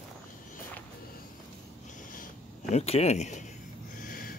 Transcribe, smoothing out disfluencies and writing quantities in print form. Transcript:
Okay.